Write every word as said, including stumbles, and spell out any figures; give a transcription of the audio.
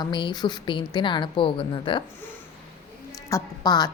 May ഫിഫ്റ്റീൻത്തിനാണ് പോകുന്നത്. അപ്പോൾ.